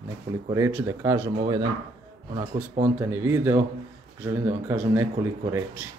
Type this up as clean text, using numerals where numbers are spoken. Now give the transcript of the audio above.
Nekoliko reči da kažem, ovo je jedan onako spontani video, želim da vam kažem nekoliko reči.